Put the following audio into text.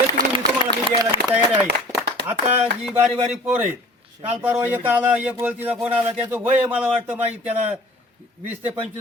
ते तुम्ही मी तुम्हाला मी द्यायला मी तयार आहे. आता जी बारीक बारीक पोर आहेत, काल परवा एक आला, एक वळतीचा कोण आला, त्याचं वय मला वाटतं माहिती त्याला 20 ते 25.